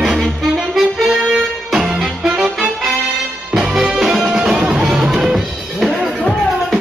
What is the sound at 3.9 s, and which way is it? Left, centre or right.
Music, centre.